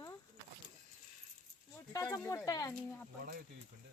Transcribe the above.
मोठाचा मोठा आहे आणि आपण. वडा येतो इकडं.